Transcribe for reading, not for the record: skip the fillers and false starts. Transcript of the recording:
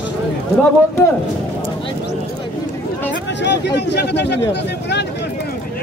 Nima bo'ldi?